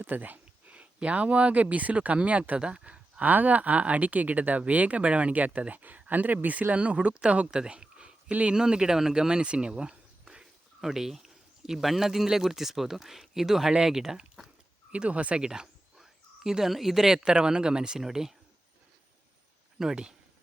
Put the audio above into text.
ಇರ್ತದೆ. ಯಾವಾಗ ಬಿಸಿಲು ಕಮ್ಮಿ ಆಗ್ತದ ಆಗ ಆ ಅಡಿಕೆ ಗಿಡದ ವೇಗ ಬೆಳವಣಿಗೆ ಆಗ್ತದೆ. ಅಂದರೆ ಬಿಸಿಲನ್ನು ಹುಡುಕ್ತಾ ಹೋಗ್ತದೆ. ಇಲ್ಲಿ ಇನ್ನೊಂದು ಗಿಡವನ್ನು ಗಮನಿಸಿ ನೀವು ನೋಡಿ, ಈ ಬಣ್ಣದಿಂದಲೇ ಗುರುತಿಸ್ಬೋದು. ಇದು ಹಳೆಯ ಗಿಡ, ಇದು ಹೊಸ ಗಿಡ. ಇದರ ಎತ್ತರವನ್ನು ಗಮನಿಸಿ ನೋಡಿ. ನೋಡಿ.